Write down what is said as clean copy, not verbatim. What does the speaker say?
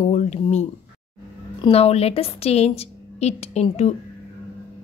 Told me. Now let us change it into